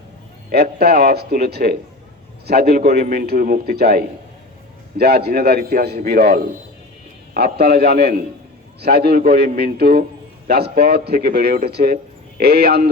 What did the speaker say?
একটা আওয়াজ তুলেছে, সাইদুল করিম মিন্টুর মুক্তি চাই, যা ঝিনাইদহের ইতিহাসে বিরল। আপনারা জানেন, সাইদুল করিম মিন্টু রাজপথ থেকে বেড়ে উঠেছে। এই।